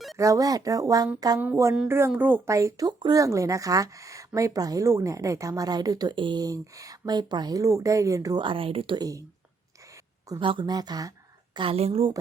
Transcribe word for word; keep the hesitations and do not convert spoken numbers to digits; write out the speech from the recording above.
ระแวดระวังกังวลเรื่องลูกไปทุกเรื่องเลยนะคะ ไม่ปล่อยให้ลูกเนี่ยได้ทำอะไรด้วยตัวเอง ไม่ปล่อยให้ลูกได้เรียนรู้อะไรด้วยตัวเอง คุณพ่อคุณแม่คะ การเลี้ยงลูก